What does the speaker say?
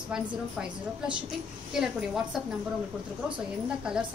1050 plus shipping. கீழே கூடிய WhatsApp number உங்களுக்கு கொடுத்துருக்கோம். ஸோ எந்த கலர்.